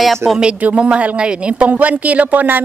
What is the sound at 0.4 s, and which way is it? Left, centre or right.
Speech, right.